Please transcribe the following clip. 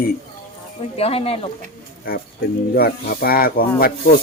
เดี๋ยวให้แม่หลบก่อน ครับเป็นยอดผาป่าของวัดโก